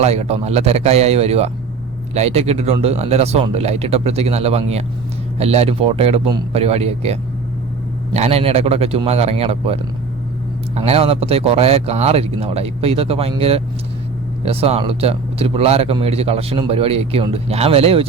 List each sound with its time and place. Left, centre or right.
0.0 s speech: right